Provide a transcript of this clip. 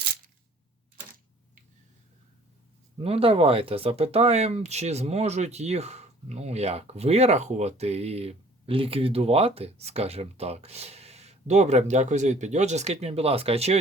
Ну, давайте запитаємо, чи зможуть їх, ну як, вирахувати і ліквідувати, скажімо так. Добре, дякую за відповідь. Отже, скажіть мені, будь ласка, а чи